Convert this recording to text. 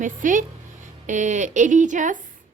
Eleyeceğiz.